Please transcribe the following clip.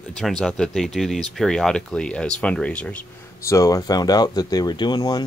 It turns out that they do these periodically as fundraisers. So I found out that they were doing one.